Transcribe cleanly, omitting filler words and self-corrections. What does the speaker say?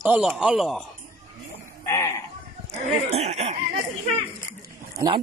Allah, Allah. Ano?